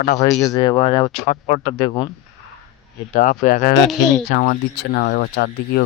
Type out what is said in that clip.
হয়ে গেছে। এবার ছটপটটা দেখুন, এই ডাব একা একা খেয়ে নিচ্ছে, আমার দিচ্ছে না। এবার চারদিকেও।